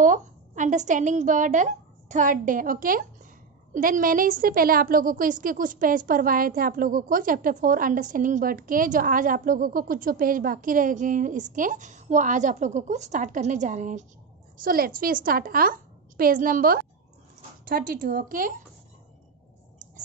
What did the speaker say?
Understanding bird third day. Okay, then मैंने इससे पहले आप लोगों को इसके कुछ पेज पढ़वाए थे आप लोगों को chapter 4 understanding bird के, जो आज आप लोगों को कुछ जो पेज बाकी रह गए हैं इसके, वो आज आप लोगों को स्टार्ट करने जा रहे हैं। So let's we start a page number 32। Okay.